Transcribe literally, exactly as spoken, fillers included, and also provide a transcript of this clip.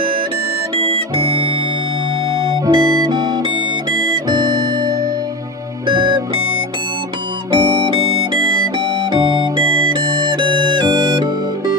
(no speech)